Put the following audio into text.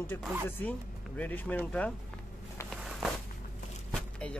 খুলতেছি radish মেরুনটা, এই যে।